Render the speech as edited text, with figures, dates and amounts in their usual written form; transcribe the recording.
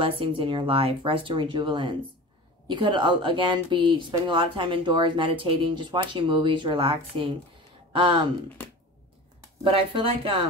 Blessings in your life, rest and rejuvenance. You could, again, be spending a lot of time indoors, meditating, just watching movies, relaxing. But I feel like